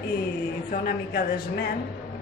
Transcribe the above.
I fer una mica d'esment.